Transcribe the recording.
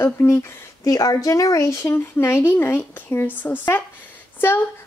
Opening the Our Generation Nighty Night Carousel set. So